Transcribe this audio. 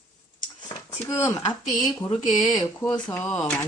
지금 앞뒤 고르게 구워서.